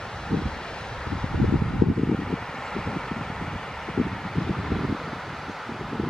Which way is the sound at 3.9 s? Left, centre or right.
Centre.